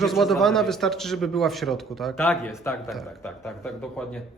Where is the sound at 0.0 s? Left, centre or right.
Centre.